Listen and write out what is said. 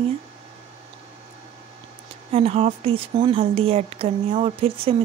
है and half teaspoon हल्दी add करनी है और फिर से।